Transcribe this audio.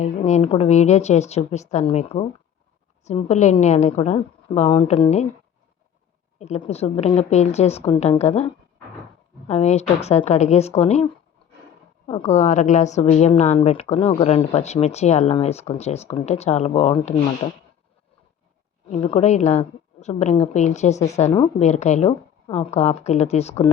నేను కూడా వీడియో చేసి చూపిస్తాను మీకు. సింపుల్ అండి, అది కూడా బాగుంటుంది. ఇట్లా శుభ్రంగా పీల్ చేసుకుంటాం కదా, ఆ వేస్ట్ ఒకసారి కడిగేసుకొని ఒక అర గ్లాసు బియ్యం నానబెట్టుకొని ఒక 2 పచ్చిమిర్చి అల్లం వేసుకొని చేసుకుంటే చాలా బాగుంటుంది అన్నమాట. ఇవి కూడా ఇలా శుభ్రంగా పీల్ చేసేసాను. బీరకాయలు ఒక హాఫ్ కిలో తీసుకున్నాను.